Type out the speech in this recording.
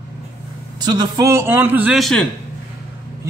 To the full on position.